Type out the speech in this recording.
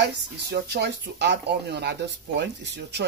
It's your choice to add onion at this point. It's your choice.